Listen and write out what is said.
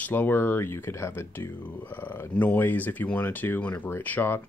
Slower. You could have it do noise if you wanted to whenever it shot.